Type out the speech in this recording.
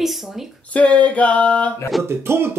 Sonic? Sega. だってトムと。